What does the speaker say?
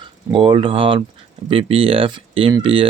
Gold Hub, PPF, MPF।